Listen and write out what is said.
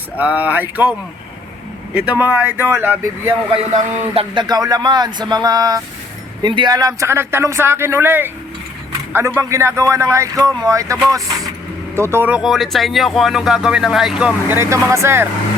Hicom. Ito mga idol, bibigyan ko kayo ng dagdag kaulaman sa mga hindi alam. Tsaka nagtanong sa akin uli, ano bang ginagawa ng HICOM? O ito boss, tuturo ko ulit sa inyo kung anong gagawin ng HICOM. Ganito mga sir.